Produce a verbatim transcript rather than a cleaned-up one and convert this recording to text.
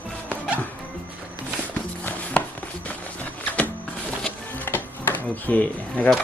โอเคนะครับ